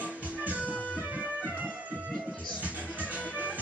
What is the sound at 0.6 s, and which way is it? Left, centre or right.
Music, left.